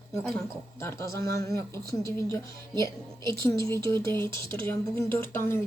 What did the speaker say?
Yok kanka, o kadar da zamanım yok. İkinci videoyu da yetiştireceğim. Bugün dört tane.